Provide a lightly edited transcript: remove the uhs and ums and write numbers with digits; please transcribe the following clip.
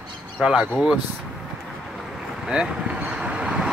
Para Alagoas, né?